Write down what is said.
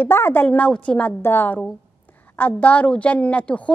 بعد الموت ما الدار؟ الدار جنة.